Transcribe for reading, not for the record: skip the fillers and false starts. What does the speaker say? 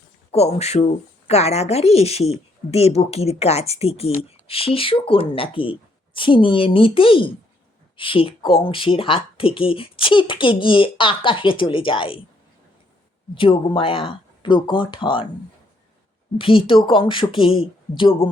কংস কারাগারে এসে দেবকীর কাছ থেকে শিশু কন্যাকে ছিনিয়ে নিতেই সে কংসের হাত থেকে ছিটকে গিয়ে আকাশে চলে যায়। যোগমায়া প্রকট হন। ভীত কংসকে যোগ।